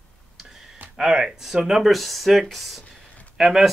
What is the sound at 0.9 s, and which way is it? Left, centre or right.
Speech, centre.